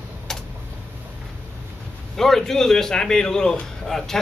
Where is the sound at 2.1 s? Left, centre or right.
Centre.